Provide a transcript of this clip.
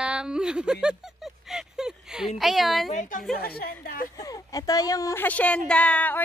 Ayun. Welcome sa Hacienda. Ito yung hacienda.